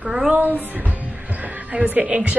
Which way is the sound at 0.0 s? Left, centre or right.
Right.